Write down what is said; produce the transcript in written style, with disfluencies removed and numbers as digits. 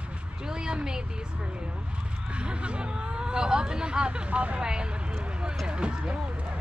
Julia made these for you. So open them up all the way and look in the middle too.